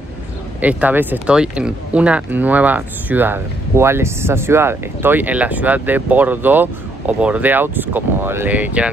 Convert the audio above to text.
Esta vez estoy en una nueva ciudad. ¿Cuál es esa ciudad? Estoy en la ciudad de Bordeaux o Bordeaux, como le quieran.